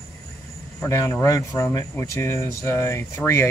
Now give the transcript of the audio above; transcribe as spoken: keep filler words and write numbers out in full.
Or down the road from it, which is a three.